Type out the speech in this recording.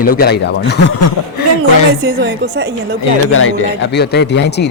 လုပ်ပြလိုက်တာပေါ့နော်။ တဲ့ငိုမဲ့စင်းဆိုရင်ကိုဆက်အရင်လုပ်ပြ အရင်လုပ်ပြလိုက်တယ်အပြီးတော့တဲဒီတိုင်းကြည့်။